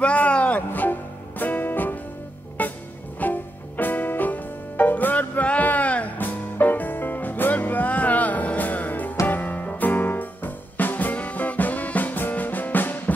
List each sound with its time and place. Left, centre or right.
0.0 s music: left